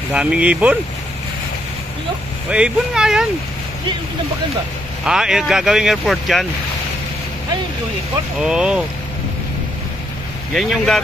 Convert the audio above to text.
Daming ibon. O, ibon nga yan. Hindi, yung tinambakan ba? Ah, eh, gagawing airport yan. Ay, yung airport? Oo. Yan yung